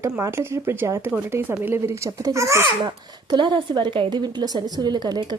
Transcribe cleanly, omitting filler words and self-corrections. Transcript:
మాట్లాడేటప్పుడు జాగ్రత్తగా ఉండటం ఈ సమయంలో వీరికి చెప్పదగిన సూచన. తులారాశి వారికి 5 ఇంట్లో శని సూర్యుల కలయిక.